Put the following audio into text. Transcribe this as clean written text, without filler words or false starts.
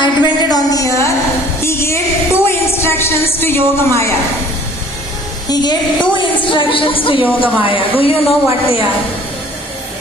Advented on the earth, he gave two instructions to Yogamaya. He gave two instructions to Yogamaya. Do you know what they are?